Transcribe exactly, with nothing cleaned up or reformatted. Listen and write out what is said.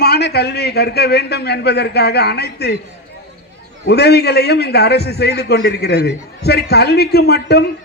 கல்வியை கற்க வேண்டும் என்பதற்காக அனைத்து உதவிகளையும் இந்த அரசு செய்து கொண்டிருக்கிறது. சரி, கல்விக்கு மட்டும்.